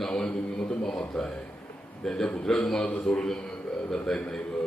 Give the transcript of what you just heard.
नावाने तुम्ही मतं मागताय, त्यांच्या पुतळ्या तुम्हाला तर संरक्षण करता येत नाही.